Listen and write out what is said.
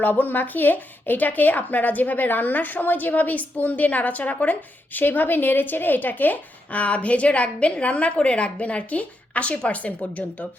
লবণ মাখিয়ে এটাকে আপনারা যেভাবে রান্নার সময় যেভাবে স্পুন দিয়ে নাড়াচাড়া করেন সেইভাবে নেড়ে চেড়ে এটাকে ভেজে রাখবেন, রান্না করে রাখবেন আর কি 80% পর্যন্ত।